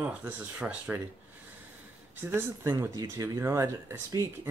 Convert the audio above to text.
Oh, this is frustrating. See, this is the thing with YouTube, you know, I speak.